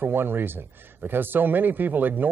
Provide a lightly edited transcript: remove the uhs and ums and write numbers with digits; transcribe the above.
For one reason, because so many people ignore.